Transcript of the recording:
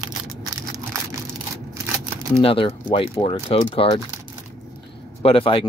Another white border code card. But if I can